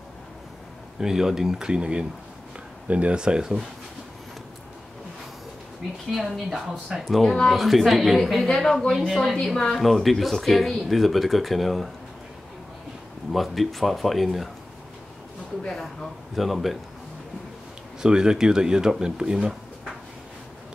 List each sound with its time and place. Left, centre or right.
0.9 s speech: centre
6.1 s speech: centre
13.3 s speech: centre
15.6 s speech: centre
18.0 s speech: centre